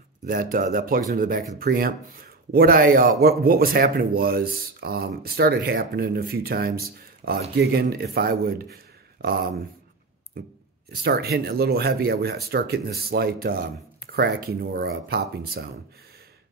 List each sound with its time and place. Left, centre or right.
0.3 s speech: right
10.9 s speech: right